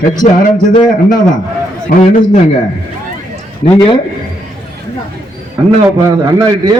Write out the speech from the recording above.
கட்சி ஆரம்பிச்சது அண்ணா தான். அவங்க என்ன செஞ்சாங்க? நீங்க அண்ணா கிட்டயே.